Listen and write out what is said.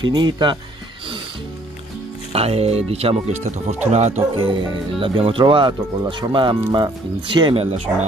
Finita. Diciamo che è stato fortunato che l'abbiamo trovato con la sua mamma, insieme alla sua mamma.